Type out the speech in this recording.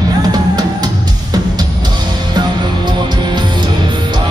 Down the water so